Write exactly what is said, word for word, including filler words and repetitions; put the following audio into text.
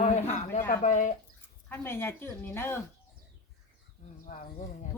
หามแล้วก็ไป คันแม่ยาจืดนี่เนอะ อืมว่ามันก็เป็นไง